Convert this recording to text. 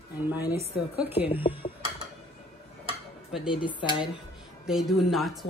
And mine is still cooking. But they decide they do not